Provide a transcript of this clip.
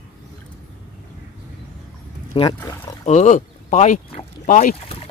งัด เออ ปล่อย ปล่อย